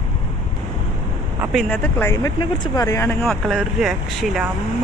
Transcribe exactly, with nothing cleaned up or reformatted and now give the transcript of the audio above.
അപ്പോൾ ഇന്നത്തെ ക്ലൈമറ്റിനെ കുറിച്ച് പറയുകയാണെങ്കിൽ മക്കളെ, ഒരു രക്ഷയില്ല. അമ്മ.